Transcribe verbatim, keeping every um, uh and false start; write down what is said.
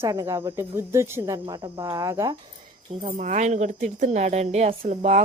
కాబట్టి బుద్ధి వచ్చిందనమాట బాగా. ఇంకా మా ఆయన కూడా తిడుతున్నాడండి అసలు బాగా.